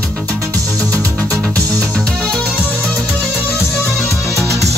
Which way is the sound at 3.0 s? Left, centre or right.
Centre.